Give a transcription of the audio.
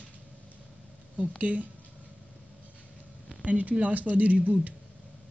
Okay, and it will ask for the reboot.